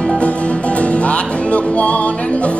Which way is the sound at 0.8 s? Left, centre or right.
Left.